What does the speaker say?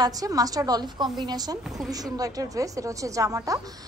আছে mustard olive combination, খুবই সুন্দর একটা ড্রেস। এটা হচ্ছে জামাটা।